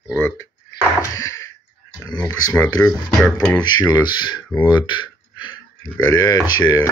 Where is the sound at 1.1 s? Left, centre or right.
Left.